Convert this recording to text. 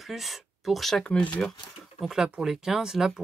plus pour chaque mesure. Donc là pour les 15, là pour